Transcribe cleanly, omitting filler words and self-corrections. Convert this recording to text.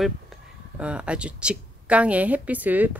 아주 직강의 햇빛을.